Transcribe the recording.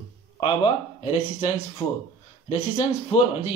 अब resistance 4, resistance 4 भन्छ।